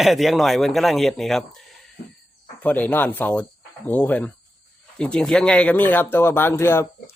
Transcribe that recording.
เถียงหน่อยเพิ่นกำลังเฮ็ดนี่ครับ พอได้นอนเฝ้าหมูเพิ่น จริงๆเถียงไงก็มีครับ แต่ว่าบางเทื่อ